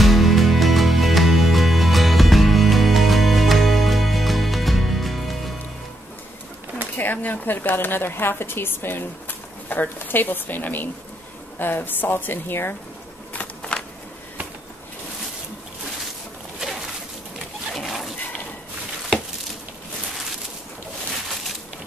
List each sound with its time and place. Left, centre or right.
0.0 s music: centre
7.0 s a woman's voice: left
13.3 s a sound: centre
16.5 s pigeon: centre
17.7 s dog: centre